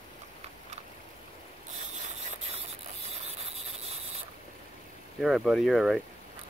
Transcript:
You're right, buddy. You're all right.